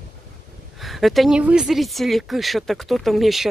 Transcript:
Это не вы, зрители, кыш, это кто-то мне сейчас.